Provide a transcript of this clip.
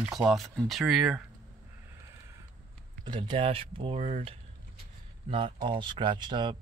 Cloth interior, the dashboard, not all scratched up.